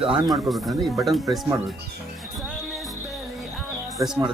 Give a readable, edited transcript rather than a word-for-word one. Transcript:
On ಮಾಡ್ಕೋಬೇಕಂದ್ರೆ ಈ button press ಮಾಡಬೇಕು. Press.